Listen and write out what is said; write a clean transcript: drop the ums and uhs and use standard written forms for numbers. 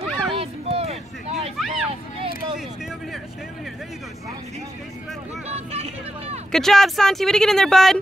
Good job, Santi. Way to get in there, bud.